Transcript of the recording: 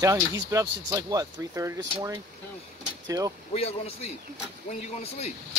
Telling you, he's been up since like what, 3:30 this morning? 2? Where y'all going to sleep? When you going to sleep?